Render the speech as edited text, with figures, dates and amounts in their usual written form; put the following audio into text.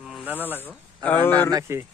मुंडा ना लगो। और अंडा खी।